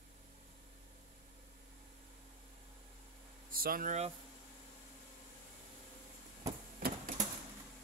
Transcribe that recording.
Sunroof.